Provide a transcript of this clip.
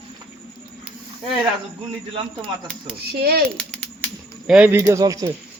এই রাজু, গুনি দিলাম তো মাতাচ্ছ। সেই। এই ভিডিও চলছে।